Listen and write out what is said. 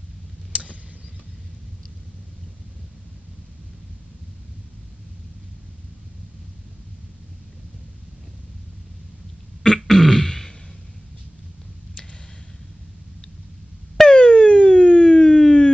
(no speech)